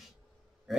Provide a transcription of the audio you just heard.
Right?